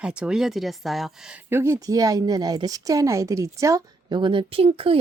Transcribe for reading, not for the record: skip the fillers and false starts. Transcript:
같이 올려드렸어요. 여기 뒤에 있는 아이들, 식재한 아이들 있죠? 요거는 핑크.